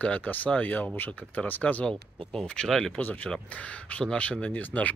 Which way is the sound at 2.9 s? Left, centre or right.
Left.